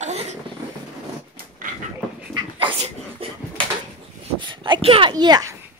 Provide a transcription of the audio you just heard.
I got ya!